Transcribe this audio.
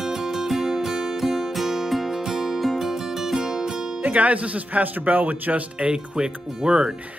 Hey guys, this is Pastor Bell with just a quick word.